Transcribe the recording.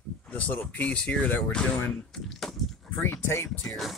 This little piece here that we're doing pre-taped here.